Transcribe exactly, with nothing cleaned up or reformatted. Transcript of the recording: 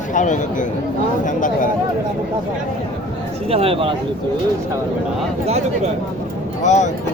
সিধা হয়ে বাড়া ছিল তুই সাগর বেটা। হ্যাঁ।